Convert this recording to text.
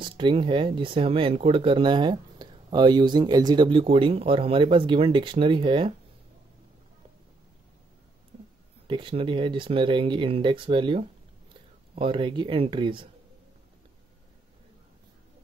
String है जिसे हमें एनकोड करना है using LZW coding, और हमारे पास गिवन डिक्शनरी है जिसमें रहेंगी इंडेक्स वैल्यू और रहेगी एंट्रीज।